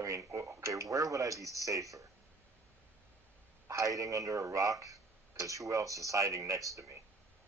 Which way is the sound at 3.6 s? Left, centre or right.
Right.